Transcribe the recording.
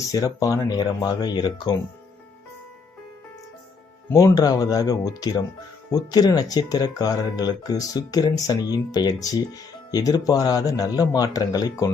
சிறப்பான நேரமாக இருக்கும். மூன்றாவதாக உத்திரம். உத்திர நட்சத்திரக்காரர்களுக்கு சுக்கிரன் சனியின் பெயர்ச்சி எதிர்பாராத நல்ல மாற்றங்களை கொண்டு